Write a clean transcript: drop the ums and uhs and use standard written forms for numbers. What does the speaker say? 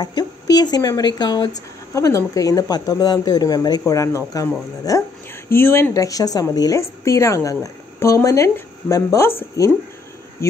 To PSC memory cards. അപ്പോൾ നമുക്ക് ഇന്ന് 19-ാമത്തെ ഒരു മെമ്മറി കോഡാണ് നോക്കാൻ പോകുന്നത്. UN രക്ഷാസമിതിയിലെ സ്ഥിരാംഗങ്ങൾ, permanent members in.